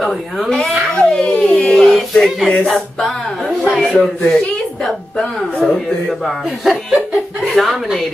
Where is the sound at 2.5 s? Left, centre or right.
Centre.